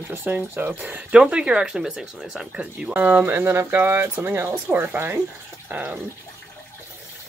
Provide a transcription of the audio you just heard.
Interesting, so don't think you're actually missing something this time, because you and then I've got something else horrifying.